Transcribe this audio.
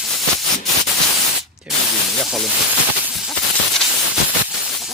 Temizliğini yapalım.